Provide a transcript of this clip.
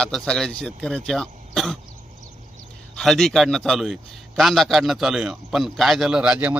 आता सगळ्या शेतकऱ्याच्या हळदी काढणं चालू आहे, कांदा काढणं चालू आहे. पण काय झालं राज्यामध्ये?